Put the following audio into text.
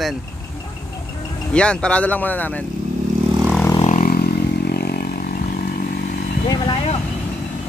Yan, parada lang muna namin. Hindi, malayo.